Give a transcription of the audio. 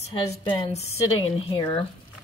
Has been sitting in here.